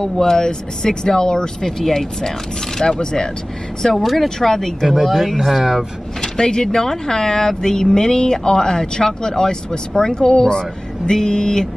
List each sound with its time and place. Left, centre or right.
0.0 s speech: centre
2.8 s speech: left
3.9 s speech: centre
4.4 s speech: centre
5.3 s speech: centre
5.6 s speech: centre
6.2 s speech: left